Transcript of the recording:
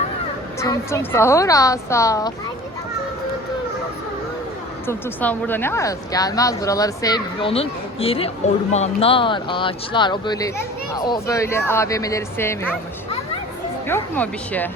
Tum tum sahur Asaf. Tum tum sahur burada ne var? Gelmez, buraları sevmiyor. Onun yeri ormanlar, ağaçlar. O böyle AVM'leri sevmiyormuş. Yok mu bir şey?